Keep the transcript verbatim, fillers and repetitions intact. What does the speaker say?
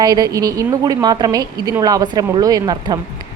അതായത് ഇനി ഇന്നുകൂടി മാത്രമേ ഇതിനുള്ള അവസരമുള്ളൂ എന്നർത്ഥം.